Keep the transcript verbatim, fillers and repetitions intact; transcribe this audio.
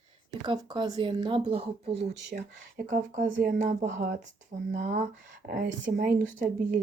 Яка вказує на благополуччя, яка вказує на багатство, на е, сімейну стабільність.